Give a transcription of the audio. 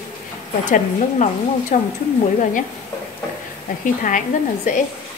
Và trần nước nóng cho một chút muối vào nhé. Khi thái cũng rất là dễ.